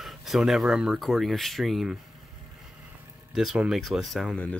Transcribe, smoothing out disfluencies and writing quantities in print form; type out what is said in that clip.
So whenever I'm recording a stream, this one makes less sound than this.